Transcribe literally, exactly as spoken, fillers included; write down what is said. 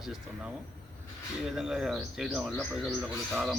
ఆశిస్తున్నాము. ఈ విధంగా చేయడం వల్ల ప్రజల్లో కూడా చాలా.